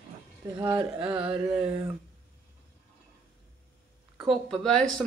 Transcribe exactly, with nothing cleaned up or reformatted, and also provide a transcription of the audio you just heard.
Det här är eh, Kopparberg som.